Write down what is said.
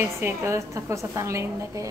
Sí, todas estas cosas tan lindas que hay.